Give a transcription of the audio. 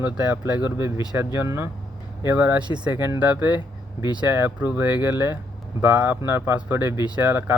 মূলত অ্যাপ্লাই করবে ভিসার জন্য। এবার আসি সেকেন্ড ধাপে। ভিসা অ্যাপ্রুভ হয়ে গেলে বা আপনার পাসপোর্টে ভিসা।